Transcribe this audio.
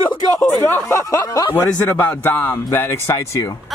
Still going. What is it about Dom that excites you?